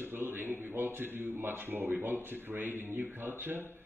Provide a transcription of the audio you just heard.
Building, we want to do much more. We want to create a new culture.